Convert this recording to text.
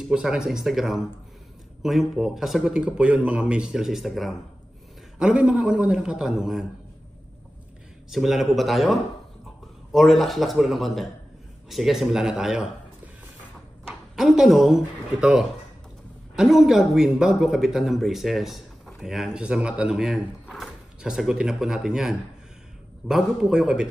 Po sa akin sa Instagram. Ngayon po, sasagutin ko po yun mga message nila sa Instagram. Ano ba yung mga una-una lang katanungan? Simula na po ba tayo? O relax-relax muna ng konti? Sige, simula na tayo. Ang tanong, ito. Ano ang gagawin bago kabitan ng braces? Ayan, isa sa mga tanong yan. Sasagutin na po natin yan. Bago po kayo kabitan